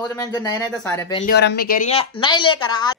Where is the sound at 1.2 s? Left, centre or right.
Left; by 3.0 s centre.